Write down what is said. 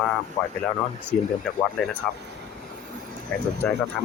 ว่าปล่อยไปแล้วเนาะซีลเดิมจากวัดเลยนะครับ ใครสนใจก็ทัก